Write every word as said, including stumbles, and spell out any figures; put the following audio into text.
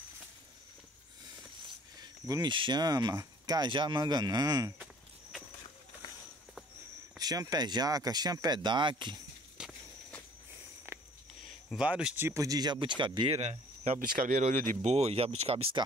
Grumichama, cajá manganã, champejaca, champedaque, vários tipos de jabuticabeira, jabuticabeira olho de boi, jabuticaba.